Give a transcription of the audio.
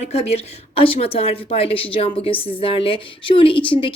Harika bir açma tarifi paylaşacağım bugün sizlerle. Şöyle içindeki